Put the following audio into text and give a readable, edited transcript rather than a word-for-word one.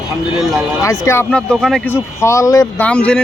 আলহামদুলিল্লাহ। আজকে আপনার দোকানে কিছু ফলের দাম জেনে।